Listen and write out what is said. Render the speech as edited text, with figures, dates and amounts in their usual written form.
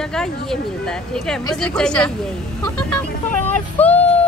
जगह ये मिलता है, ठीक है, मुझे चाहिए यही।